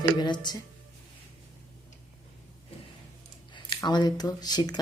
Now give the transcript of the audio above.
বেরাচ্ছে। আমাদের তো শীতকাল।